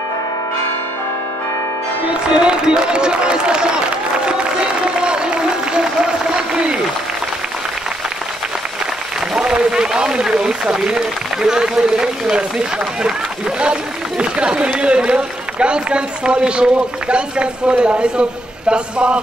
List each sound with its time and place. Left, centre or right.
2.2 s speech: right
2.9 s a sound: right
9.3 s a man's voice: right